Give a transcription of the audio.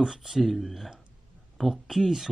Sauve-t-il? Pour qui?